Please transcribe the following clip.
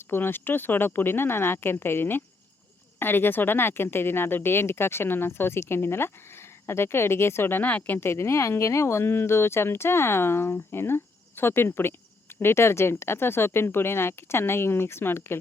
ಸ್ಪೂನಷ್ಟು ಸೋಡಾ ಪುಡಿನ ನಾನು ಹಾಕ್ಯಂತ ಇದ್ದೀನಿ. ಅಡುಗೆ ಸೋಡಾನ ಹಾಕ್ಯಂತ ಇದ್ದೀನಿ. ಅದು ಡಿಕಾಕ್ಷನ್ನ ನಾನು ಸೋಸಿಕೊಂಡಿನಲ್ಲ, ಅದಕ್ಕೆ ಅಡುಗೆ ಸೋಡಾನ ಹಾಕ್ಯಂತ ಇದ್ದೀನಿ. ಹಂಗೇ 1 ಚಮಚ ಏನು ಸೋಪಿನ ಪುಡಿ, ಡಿಟರ್ಜೆಂಟ್ ಅಥವಾ ಸೋಪಿನ ಪುಡಿನ ಹಾಕಿ ಚೆನ್ನಾಗಿ ಹಿಂಗೆ ಮಿಕ್ಸ್ ಮಾಡ್ಕೊಳ್ರಿ.